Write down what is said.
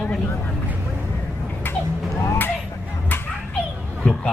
วันนี้ ลูก